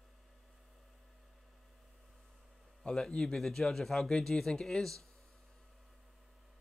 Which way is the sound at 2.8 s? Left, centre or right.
Centre.